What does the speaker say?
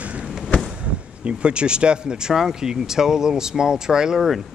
You can put your stuff in the trunk, you can tow a little small trailer and